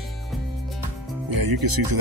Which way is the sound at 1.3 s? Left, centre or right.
Right.